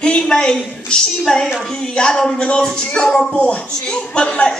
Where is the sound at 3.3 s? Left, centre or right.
Left.